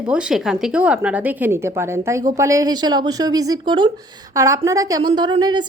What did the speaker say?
সেখান থেকেও আপনারা দেখে নিতে পারেন। তাই গোপালের হেসেল অবশ্যই ভিজিট করুন। আর আপনারা কেমন ধরনের